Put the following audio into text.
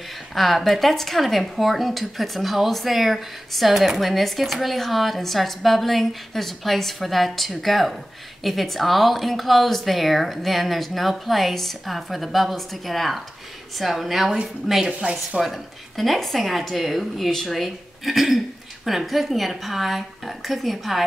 But that's kind of important to put some holes there so that when this gets really hot and starts bubbling, there's a place for that to go. If it's all enclosed there, then there's no place for the bubbles to get out. So now we've made a place for them. The next thing I do usually when I'm cooking a pie.